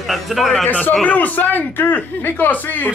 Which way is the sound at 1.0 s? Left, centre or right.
Left.